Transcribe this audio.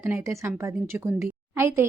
అయితే సంపాదించుకుంది. అయితే.